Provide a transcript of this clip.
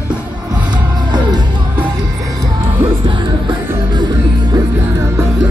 Who's gonna fight for the weak? Who's gonna